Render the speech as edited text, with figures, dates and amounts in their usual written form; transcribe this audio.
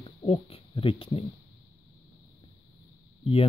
Och riktning. I